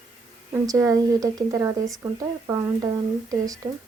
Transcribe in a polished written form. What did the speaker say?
మంచిగా అది హీట్ ఎక్కిన తర్వాత వేసుకుంటే బాగుంటుందండి టేస్ట్.